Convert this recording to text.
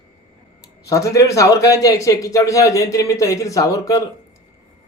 स्वातंत्र्यवीर सावरकरांच्या 141व्या जयंतीनिमित्त येथील सावरकर.